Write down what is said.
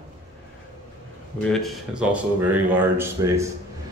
which is also a very large space.